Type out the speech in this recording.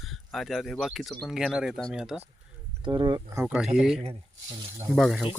आता हे बाकीचं पण घेणार आहेत आम्ही आता. तर हो का, हे बघा, हो का.